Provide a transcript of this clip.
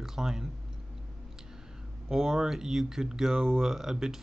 Client. Or you could go a bit